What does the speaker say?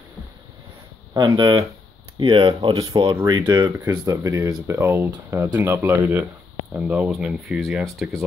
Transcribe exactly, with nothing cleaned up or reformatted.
And uh, yeah, I just thought I'd redo it because that video is a bit old. I didn't upload it and I wasn't enthusiastic as